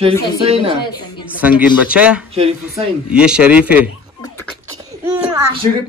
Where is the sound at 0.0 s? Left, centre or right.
Right.